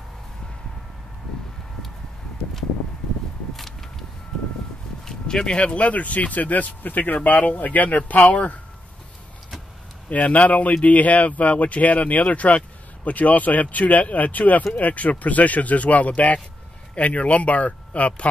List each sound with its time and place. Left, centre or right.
5.0 s a sound: centre
5.6 s speech: left
7.2 s speech: left
10.0 s speech: left